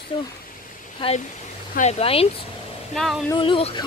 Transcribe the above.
So 12:30. Na, um 0 Uhr.